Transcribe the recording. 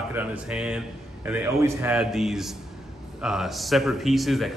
On his hand, and they always had these separate pieces that